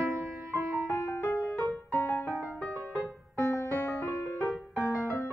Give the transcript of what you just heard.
(no speech)